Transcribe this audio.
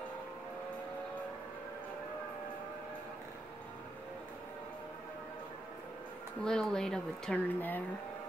A little late of a turn there.